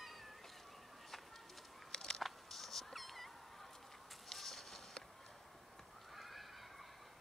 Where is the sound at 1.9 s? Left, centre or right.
Centre.